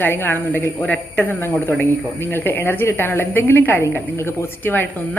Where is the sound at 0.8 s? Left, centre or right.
Centre.